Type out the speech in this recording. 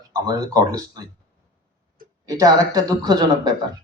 আমাদের কর্ডলেস নাই। এটা আরেকটা দুঃখজনক ব্যাপার।